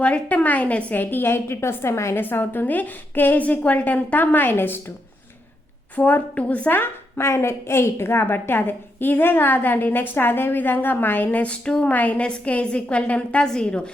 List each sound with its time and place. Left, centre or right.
0.0 s a woman's voice: left
2.1 s a woman's voice: left
6.0 s a woman's voice: left
7.2 s a woman's voice: left; by 13.9 s centre